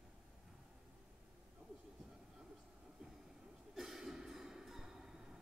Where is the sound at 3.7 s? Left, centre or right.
Centre.